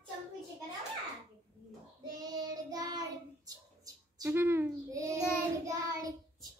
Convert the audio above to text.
चंपीचे करा रेलगाडी, रेलगाडी.